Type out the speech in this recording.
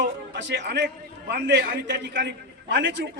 असे अनेक बांधले आणि त्या ठिकाणी पाण्याची.